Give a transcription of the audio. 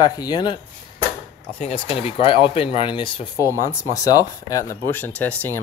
Packer unit. I think it's going to be great. I've been running this for 4 months myself out in the bush and testing and